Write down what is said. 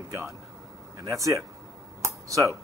Gun. And that's it. So,